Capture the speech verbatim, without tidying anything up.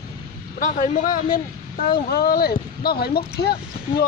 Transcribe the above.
ដោះកន្លែងមុខអត់មានទៅមើលទេដោះកន្លែងមុខធាក់ញាប់។